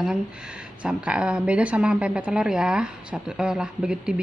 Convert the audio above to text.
Jangan beda sama pempek telur ya. Satu lah begitu.